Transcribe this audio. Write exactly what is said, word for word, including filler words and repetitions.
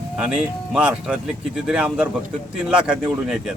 आणि महाराष्ट्रातले कितीतरी आमदार फक्त तीन लाखात निवडून येतात.